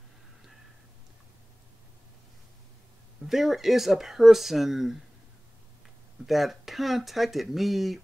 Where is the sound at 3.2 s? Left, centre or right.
Centre.